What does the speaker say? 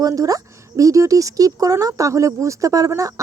বন্ধুরা, ভিডিওটি স্কিপ করো না, তাহলে বুঝতে পারবে না।